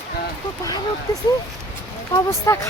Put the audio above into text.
তো পাহাড়ে উঠতেছি, অবস্থা।